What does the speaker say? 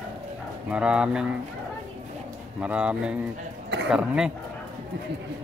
Maraming karne.